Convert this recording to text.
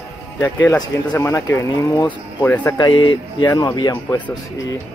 Ya que la siguiente semana que venimos por esta calle ya no habían puestos y